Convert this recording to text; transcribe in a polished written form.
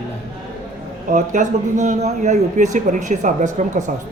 त्याच पद्धतीनं या UPSC परीक्षेचा अभ्यासक्रम कसा असतो?